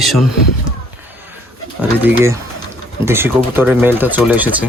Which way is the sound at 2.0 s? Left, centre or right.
Centre.